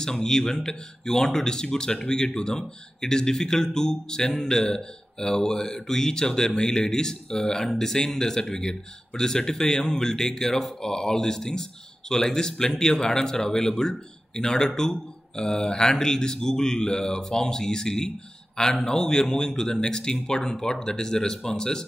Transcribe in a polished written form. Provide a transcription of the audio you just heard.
Some event you want to distribute certificate to them, it is difficult to send to each of their mail IDs and design the certificate, but the Certify'em will take care of all these things. So like this, plenty of add-ons are available in order to handle this Google Forms easily. And now we are moving to the next important part, that is the responses.